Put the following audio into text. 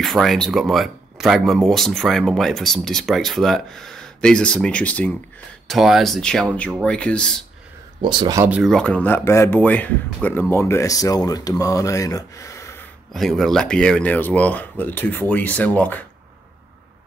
Frames. We've got my Pragma Mawson frame. I'm waiting for some disc brakes for that. These are some interesting tyres, the Challenger Roikers. What sort of hubs are we rocking on that bad boy? We've got an Emonda SL and a Domane and I think we've got a Lapierre in there as well. We've got the 240 Centerlock.